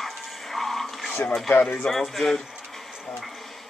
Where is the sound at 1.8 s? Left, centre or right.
Centre.